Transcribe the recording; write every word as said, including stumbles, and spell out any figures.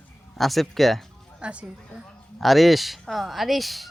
Asif কে? Asif. Arish. ও Arish.